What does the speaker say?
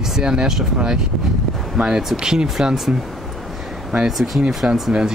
Sehr nährstoffreich. Meine Zucchini-Pflanzen werden sich